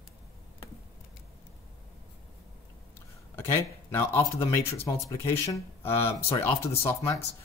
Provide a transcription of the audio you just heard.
Okay, now after the matrix multiplication, after the softmax,